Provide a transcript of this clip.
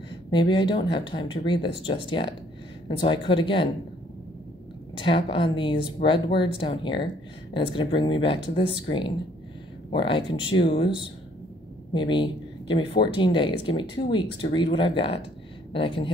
Maybe I don't have time to read this just yet. And so I could, again, tap on these red words down here, and it's going to bring me back to this screen where I can choose, maybe give me 14 days, give me 2 weeks to read what I've got, and I can hit